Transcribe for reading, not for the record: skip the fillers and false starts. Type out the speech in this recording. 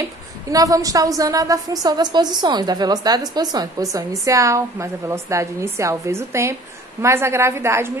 E nós vamos estar usando a da função das posições, da velocidade das posições. Posição inicial, mais a velocidade inicial vezes o tempo, mais a gravidade.